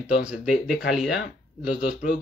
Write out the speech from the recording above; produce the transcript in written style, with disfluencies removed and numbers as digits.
Entonces, de calidad, los dos productos.